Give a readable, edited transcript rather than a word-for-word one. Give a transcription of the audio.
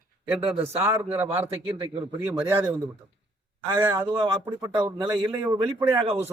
என்ற அந்த சாருங்கிற வார்த்தைக்கு இன்றைக்கு ஒரு பெரிய மரியாதை வந்து விட்டது. ஆக அது அப்படிப்பட்ட ஒரு நிலை இல்லை. வெளிப்படையாக அவர்.